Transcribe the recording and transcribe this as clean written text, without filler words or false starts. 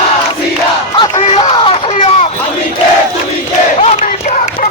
আসিয়া, আসিয়া, আমি কে, তুমি কে? আমি কে?